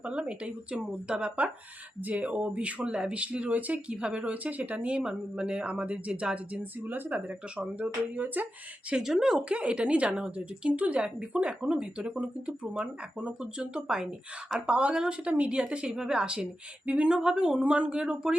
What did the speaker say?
পারলাম এটাই হচ্ছে মোদ্দা ব্যাপার যে ও ভীষণ ল্যাভিশলি রয়েছে, কিভাবে রয়েছে সেটা নিয়ে মানে আমাদের যে জাজ এজেন্সিগুলো আছে তাদের একটা সন্দেহ তৈরি হয়েছে, সেই জন্যই ওকে এটা নিয়ে জানা হচ্ছে। কিন্তু দেখুন, এখনও ভেতরে কোনো কিন্তু প্রমাণ এখনও পর্যন্ত পাইনি, আর পাওয়া গেলেও সেটা মিডিয়াতে সেইভাবে আসেনি। বিভিন্নভাবে অনুমানের ওপরেই।